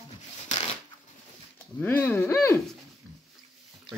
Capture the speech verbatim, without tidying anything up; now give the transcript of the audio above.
Mm, mm.